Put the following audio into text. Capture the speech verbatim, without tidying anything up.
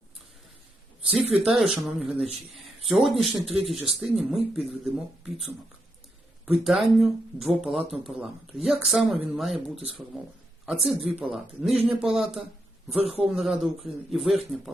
Всіх вітаю, шановні глядачі. В сьогоднішній третій частині ми підведемо підсумок питанню двопалатного парламенту. Як саме він має бути сформований? А це дві палати. Нижня палата Верховна Рада України і верхня палата.